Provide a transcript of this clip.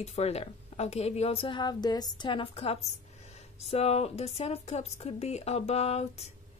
Further. Okay, we also have this Ten of Cups. So the Ten of Cups could be about